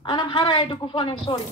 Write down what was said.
ኣነ ኣምሓራይ ኣይድግፎን እየ፣ ሶሪ።